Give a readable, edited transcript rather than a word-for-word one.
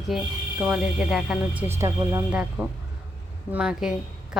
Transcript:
তোমাদেরকে দেখানোর চেষ্টা করলাম। দেখো মাকে।